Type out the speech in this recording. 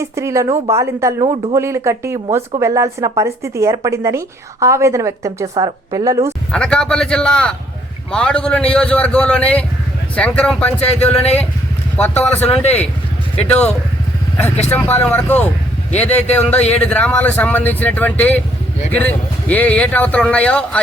స్త్రీలను, బాలింతలను ఢోలీలు కట్టి మోసుకు వెళ్లాల్సిన పరిస్థితి ఏర్పడిందని ఆవేదన వ్యక్తం చేశారు. పిల్లలు అనకాపల్లి జిల్లా మాడుగుల నియోజకవర్గంలోని శంకరం పంచాయతీలోని కొత్త వలస నుండి ఇటు కిష్టంపాలెం వరకు ఏదైతే ఉందో 7 గ్రామాలకు సంబంధించినటువంటి ఏటవతలు ఉన్నాయో ఆ